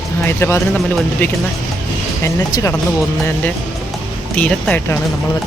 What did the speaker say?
ഹൈദരാബാദിനും തമ്മിൽ ബന്ധിപ്പിക്കുന്ന NH കടന്നു പോകുന്നതിന്റെ തീരത്തായിട്ടാണ് നമ്മൾ.